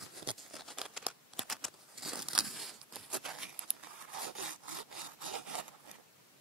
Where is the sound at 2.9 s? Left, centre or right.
Right.